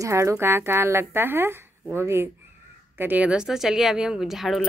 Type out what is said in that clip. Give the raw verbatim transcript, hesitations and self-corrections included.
झाड़ू कहाँ कहाँ लगता है वो भी करिएगा दोस्तों। चलिए अभी हम झाड़ू।